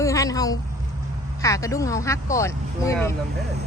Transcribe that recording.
มือหันเฮา ผากระดุ้งเฮาฮักก่อน มือนี้ งามนำเด้อ